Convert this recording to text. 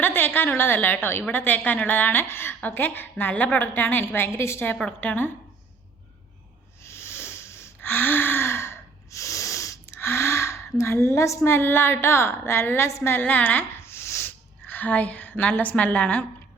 തേക്കാനുള്ളതല്ല കേട്ടോ, ഇവിടെ തേക്കാനുള്ളതാണ്. ഓക്കെ, നല്ല പ്രൊഡക്റ്റാണ്, എനിക്ക് ഭയങ്കര ഇഷ്ടമായ പ്രൊഡക്റ്റാണ്. നല്ല സ്മെല്ലാട്ടോ, നല്ല സ്മെല്ലാണ്. ഹായ്, നല്ല സ്മെല്ലാണ്.